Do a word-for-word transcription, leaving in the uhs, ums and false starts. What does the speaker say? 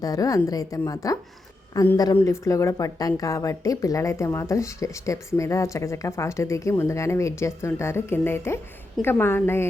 అందరైతే మాత్రం. అందరం లిఫ్ట్లో కూడా పట్టాం కాబట్టి పిల్లలైతే మాత్రం స్టెప్స్ మీద చకచక ఫాస్ట్ దిగి ముందుగానే వెయిట్ చేస్తుంటారు కింద అయితే. ఇంకా మా అన్నయ్య.